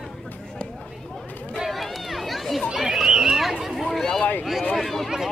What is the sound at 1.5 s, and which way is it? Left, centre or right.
Run, centre.